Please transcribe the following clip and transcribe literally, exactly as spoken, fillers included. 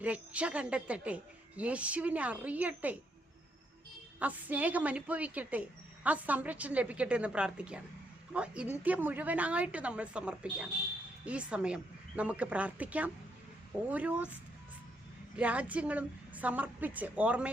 രക്ഷ കണ്ടെത്തട്ടെ, യേശുവിനെ അറിയട്ടെ, ആ സ്നേഹം അനുഭവിക്കട്ടെ, ആ സംരക്ഷണം ലഭിക്കട്ടെ എന്ന് പ്രാർത്ഥിക്കുകയാണ്. അപ്പോൾ ഇന്ത്യ മുഴുവനായിട്ട് നമ്മൾ സമർപ്പിക്കുകയാണ്. ഈ സമയം നമുക്ക് പ്രാർത്ഥിക്കാം. ഓരോ രാജ്യങ്ങളും സമർപ്പിച്ച് ഓർമ്മ.